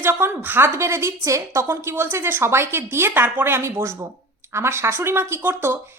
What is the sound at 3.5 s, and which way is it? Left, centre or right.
Speech, right.